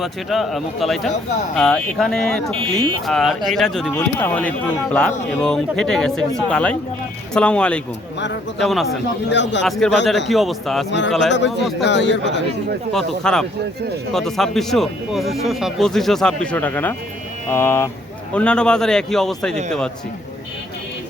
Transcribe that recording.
পাচ্ছি এটা মুগকালাইটা এখানে একটু ক্লিন, আর এটা যদি বলি তাহলে একটু ব্ল্যাক এবং ফেটে গেছে কিছু কালাই। আসসালামু আলাইকুম, কেমন আছেন? আজকের বাজারে কি অবস্থা? আজ মুগকালাই কত খারাপ? কত? 2600, 2500, 2600 টাকা না? অন্যান্য বাজারে একই অবস্থায় দেখতে পাচ্ছি।